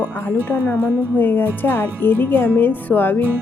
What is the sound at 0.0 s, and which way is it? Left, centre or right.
Speech, left.